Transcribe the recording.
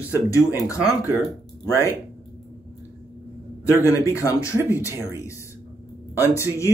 Subdue and conquer, right? They're going to become tributaries unto you.